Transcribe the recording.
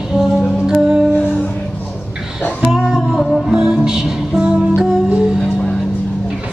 Longer? How much longer?